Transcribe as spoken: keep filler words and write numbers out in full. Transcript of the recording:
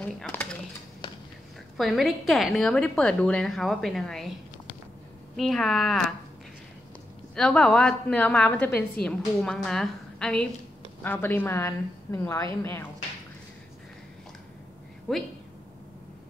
โอเค ฝนยังไม่ได้แกะเนื้อไม่ได้เปิดดูเลยนะคะ ว่าเป็นยังไง นี่ค่ะ แล้วแบบว่าเนื้อมามันจะเป็นสีชมพูมั้งนะ อันนี้เอาปริมาณ หนึ่งร้อยมิลลิลิตร อุ้ย